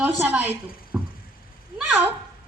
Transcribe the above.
ಸಂತೋಷವಾಯಿತು. Now.